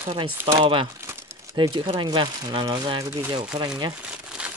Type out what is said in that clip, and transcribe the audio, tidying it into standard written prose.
Khắc Anh Store vào, thêm chữ Khắc Anh vào là nó ra cái video của Khắc Anh nhé.